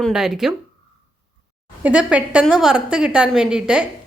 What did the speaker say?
ഉണ്ടായിരിക്കും. ഇത് പെട്ടെന്ന് വറുത്ത് കിട്ടാൻ വേണ്ടിയിട്ട്.